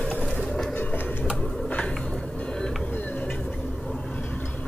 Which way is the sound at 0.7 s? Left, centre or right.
Left.